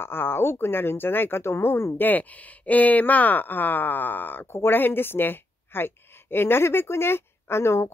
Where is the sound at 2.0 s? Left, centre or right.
Left.